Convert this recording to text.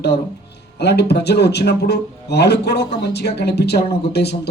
ఉంటారు. అలాంటి ప్రజలు వచ్చినప్పుడు వాళ్ళు కూడా ఒక మంచిగా కనిపించాలన్న ఒక ఉద్దేశంతో.